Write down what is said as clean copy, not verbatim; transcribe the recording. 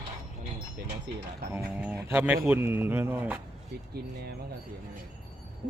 มันเป็นจังซี่ล่ะครับ อ๋อ ถ้าไม่คุณไม่น้อย ปิดกินแน่มันก็เสียนี่